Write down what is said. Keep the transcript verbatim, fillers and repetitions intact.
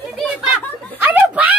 Hindi pa! Ano ba?